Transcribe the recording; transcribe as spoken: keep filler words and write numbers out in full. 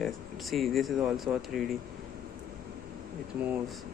Yes, see, this is also a three D. It moves.